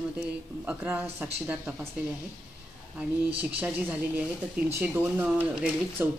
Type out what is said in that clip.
मध्ये 11 साक्षीदार तपासलेले आहेत आणि शिक्षा जी झालेली आहे तर 302 रेडविथ 34.